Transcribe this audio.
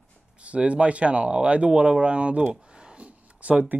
So it's my channel. I do whatever I want to do. So the